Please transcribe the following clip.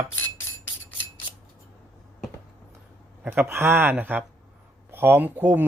แล้วก็ผ้านะครับ พร้อมคู่